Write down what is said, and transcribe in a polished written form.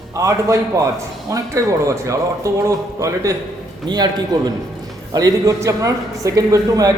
8 by 5, অনেকটাই বড় আছে। আর অত বড় টয়লেটে নিয়ে আর কী করবেন। আর এদিকে হচ্ছে আপনার সেকেন্ড বেডরুম।